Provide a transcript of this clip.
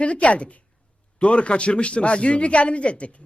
Kaçırdık geldik. Doğru, kaçırmıştınız siz onu. Düğünü kendimiz ettik.